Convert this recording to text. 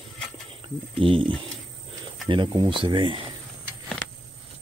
Y mira cómo se ve.